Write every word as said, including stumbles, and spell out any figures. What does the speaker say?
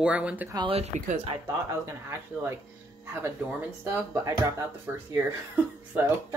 I went to college because I thought I was gonna actually like have a dorm and stuff, but I dropped out the first year. So.